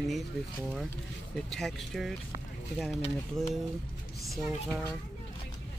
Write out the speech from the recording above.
These before. They're textured. You got them in the blue, silver.